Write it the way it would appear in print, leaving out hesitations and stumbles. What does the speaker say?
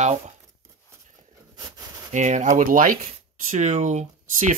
And I would like to see if